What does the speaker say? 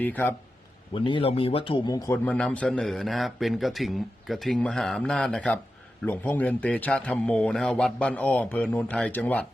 ดีครับ วันนี้เรามีวัตถุมงคลมานำเสนอนะฮะเป็นกระทิงมหาอำนาจนะครับ หลวงพ่อเงินเตชะธัมโมนะฮะวัดบ้านอ้ออำเภอโนนไทยจังหวัด